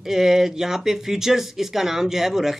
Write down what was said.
यहाँ पे फ्यूचर्स इसका नाम जो है वो रख।